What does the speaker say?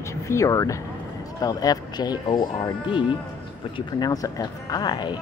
Fjord, spelled F-J-O-R-D, but you pronounce it F-I.